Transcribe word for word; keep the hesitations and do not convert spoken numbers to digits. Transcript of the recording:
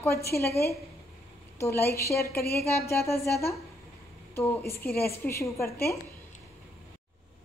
आपको अच्छी लगे तो लाइक शेयर करिएगा आप ज़्यादा से ज़्यादा। तो इसकी रेसिपी शुरू करते हैं।